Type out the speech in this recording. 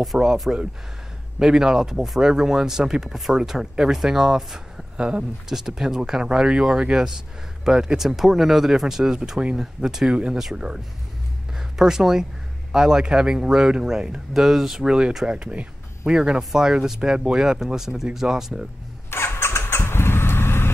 For off-road. Maybe not optimal for everyone. Some people prefer to turn everything off. Just depends what kind of rider you are, I guess. But it's important to know the differences between the two in this regard. Personally, I like having road and rain. Those really attract me. We are going to fire this bad boy up and listen to the exhaust note.